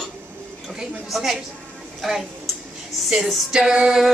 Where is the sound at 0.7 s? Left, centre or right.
Centre.